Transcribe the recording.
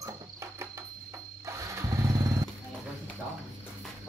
Này có chó.